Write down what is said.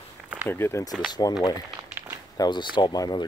Here, get into this one way that was installed by another.